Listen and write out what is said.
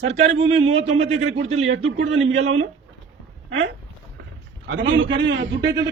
ಸರ್ಕಾರಿ ಭೂಮಿ 39 ಎಕರೆ ಕೊಡ್ತಿಲ್ಲ, ಎಷ್ಟು ದುಡ್ಡು ಕೊಡ್ದ ನಿಮ್ಗೆಲ್ಲ ಅವನು? ಅವನು ಕರಿ ದುಡ್ಡು ಐತೆ ಅಂತ.